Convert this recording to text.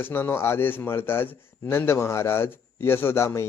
કૃષ્ણનો આદેશ મળતા જ નંદ મહારાજ, યશોદા.